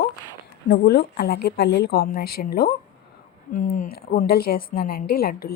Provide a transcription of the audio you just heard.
నువ్వులు అలాగే పల్లీల కాంబినేషన్లో ఉండలు చేస్తున్నానండి, లడ్డూలు.